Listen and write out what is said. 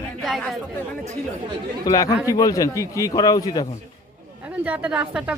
জায়গা। তাহলে এখন কি বলছেন, কি কি করা উচিত এখন? এখন যাতে রাস্তাটা।